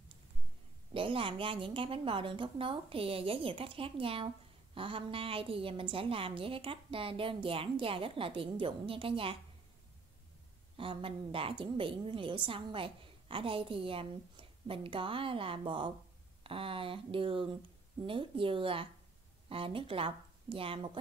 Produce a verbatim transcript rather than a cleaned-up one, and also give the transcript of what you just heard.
Để làm ra những cái bánh bò đường thốt nốt thì với nhiều cách khác nhau. À, hôm nay thì mình sẽ làm với cái cách đơn giản và rất là tiện dụng nha cả nhà. À, mình đã chuẩn bị nguyên liệu xong rồi. Ở đây thì mình có là bột, à, đường, nước dừa, à, nước lọc và một ít.